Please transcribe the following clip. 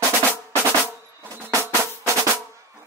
(no speech)